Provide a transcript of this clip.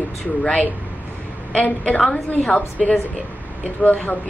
To write. And it honestly helps because it will help.